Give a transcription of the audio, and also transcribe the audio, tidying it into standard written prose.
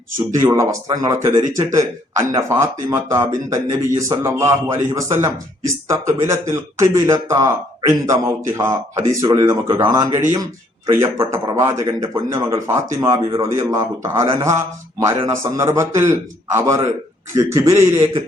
ശുദ്ധിയുള്ള വസ്ത്രങ്ങളൊക്കെ ധരിച്ചിട്ട് അന്ന ഫാത്തിമത ബിന്ത നബി സല്ലല്ലാഹു അലൈഹി വസല്ലം ഇസ്തഖ്ബലത്തിൽ ഖിബ്ലത ഇൻദ മൗതിഹ. ഹദീസുകളിൽ നമുക്ക് കാണാൻ കഴിയും. പ്രിയപ്പെട്ട പ്രവാചകന്റെ പൊന്നുമകൾ ഫാത്തിമ ബിബി റളിയല്ലാഹു തആല അൻഹ മരണ സന്ദർഭത്തിൽ അവർ ഖിബ്ലയിലേക്ക്